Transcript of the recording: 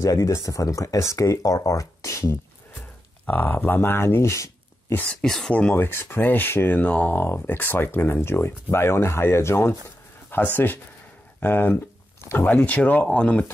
جدید استفاده می‌کنه، SKRRT، و معنیش is form of expression of excitement and joy، بیان هیجان هستش. ولی چرا؟